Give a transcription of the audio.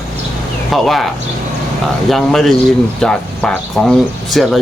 เพราะว่ายังไม่ได้ยินจากปากของเซียนระ